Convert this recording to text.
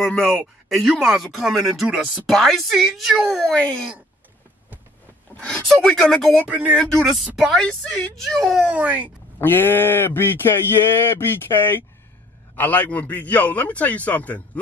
Melt, and you might as well come in and do the spicy joint. So we gonna go up in there and do the spicy joint. Yeah, BK. Yeah, BK. I like when B. Yo, let me tell you something.